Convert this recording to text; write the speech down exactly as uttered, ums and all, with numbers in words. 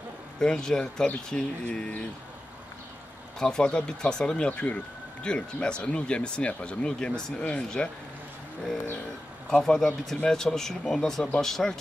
Önce tabii ki e, kafada bir tasarım yapıyorum. Diyorum ki mesela Nuh gemisini yapacağım. Nuh gemisini önce e, kafada bitirmeye çalışıyorum. Ondan sonra başlarken.